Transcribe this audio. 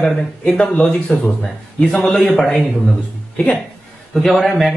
कर दें, एकदम लॉजिक से सोचना है। ये समझ लो ये पढ़ा ही नहीं तुमने कुछ भी, ठीक है। तो क्या हो रहा है?